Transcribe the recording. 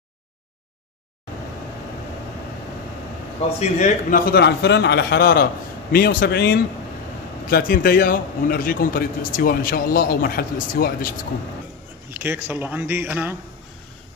خالصين هيك بناخذهم على الفرن على حرارة 170 30 دقيقة، ونرجيكم طريقة الاستواء إن شاء الله، أو مرحلة الاستواء قديش بتكون. الكيك صار له عندي أنا.